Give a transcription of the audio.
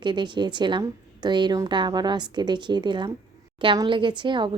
দেখিয়েছিলাম, তো এই রুমটা আবারও আজকে দেখিয়ে দিলাম। কেমন লেগেছে?